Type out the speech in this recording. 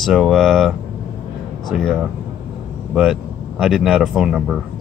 So yeah, but I didn't add a phone number.